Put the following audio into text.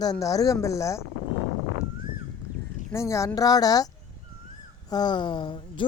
அந்த அருகம்பில்லை நீங்கள் அன்றாட.